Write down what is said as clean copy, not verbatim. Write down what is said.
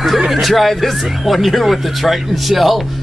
Did we try this one year with the Triton shell?